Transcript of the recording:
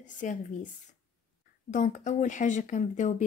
Service. Donc أول حاجة كنبداو.